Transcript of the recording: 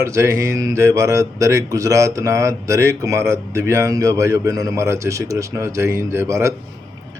જય હિન્દ, જય ભારત. દરેક ગુજરાતના દરેક મારા દિવ્યાંગ ભાઈઓ બહેનોને મારા જય શ્રી કૃષ્ણ, જય હિન્દ, જય ભારત.